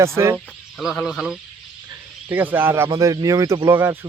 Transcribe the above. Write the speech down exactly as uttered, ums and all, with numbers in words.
আছে। Hello hello hello. ঠিক আছে, আর আমাদের নিয়মিত ব্লগার।